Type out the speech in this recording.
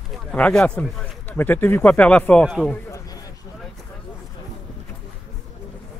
Ragazzi, mettetevi qua per la foto.